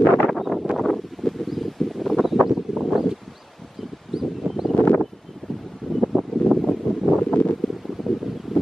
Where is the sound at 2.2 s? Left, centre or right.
Centre.